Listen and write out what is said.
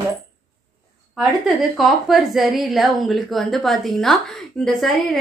அடுத்தது காப்பர் ஜரியில் உங்களுக்கு வந்து பார்த்தீங்கன்னா இந்த சாரி.